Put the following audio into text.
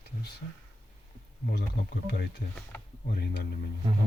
Та й все. Можна кнопкою перейти в оригінальне меню. Мгм.